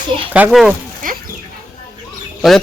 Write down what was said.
কাকু।